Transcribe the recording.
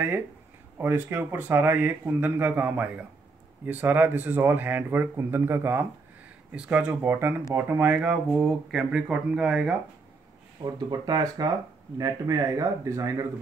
ये, और इसके ऊपर सारा ये कुंदन का काम आएगा। ये सारा this is all hand work, kundan का काम। इसका जो बॉटम आएगा वो कैम्ब्रिक कॉटन का आएगा और दुपट्टा इसका नेट में आएगा, डिज़ाइनर।